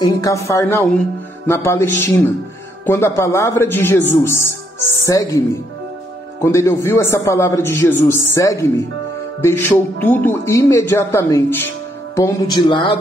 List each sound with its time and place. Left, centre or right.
0.0 s a man's voice: centre
6.4 s a man's voice: centre